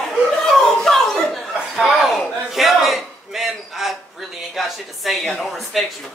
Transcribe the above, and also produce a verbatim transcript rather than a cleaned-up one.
Go, go! Go! Kevin, man, I really ain't got shit to say. I don't respect you.